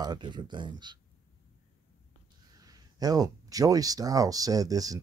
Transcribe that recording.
Of different things. Hell, Joey Styles said this in